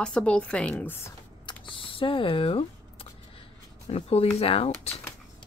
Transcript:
Possible things. So I'm going to pull these out.